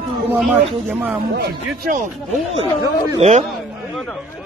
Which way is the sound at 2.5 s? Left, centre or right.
Centre.